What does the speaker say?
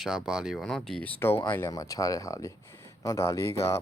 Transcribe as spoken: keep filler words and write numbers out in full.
ရှားပါလေးပေါ့နော်ဒီ Stone Island မှာချတဲ့ဟာလေးနော်ဒါလေးက။